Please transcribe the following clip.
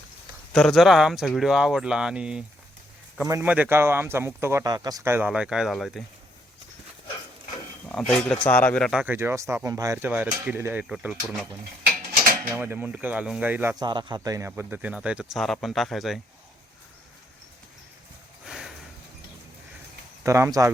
तर जरा हा आमचा व्हिडिओ आवडला आणि कमेंटमध्ये कळवा आमचा मुक्त गोठा कसं काय झाला आहे, काय झाला आहे ते. आता इकडे चारा बिरा टाकायची व्यवस्था आपण बाहेरच्या बाहेरच केलेली आहे टोटल पूर्णपणे. यामध्ये मुंडकं घालून गाईला चारा खाता येईल या पद्धतीने. आता याच्यात चारा पण टाकायचा आहे. तर आमचा हा